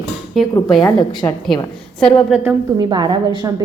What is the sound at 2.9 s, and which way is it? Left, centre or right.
Speech, centre.